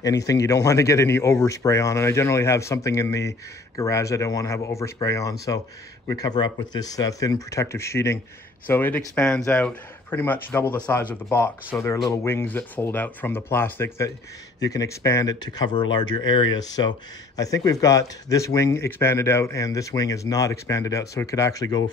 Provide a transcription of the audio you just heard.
Anything you don't want to get any overspray on. And I generally have something in the garage that I don't want to have overspray on. So we cover up with this thin protective sheeting. So it expands out pretty much double the size of the box. So there are little wings that fold out from the plastic that you can expand it to cover larger areas. So I think we've got this wing expanded out and this wing is not expanded out. So it could actually go